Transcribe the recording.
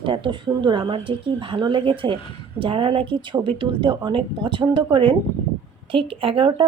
এত সুন্দর, আমার যে কি ভালো লেগেছে। যারা নাকি ছবি তুলতে অনেক পছন্দ করেন, ঠিক 11টা।